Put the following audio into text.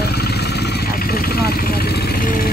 Address മാത്രം മതി.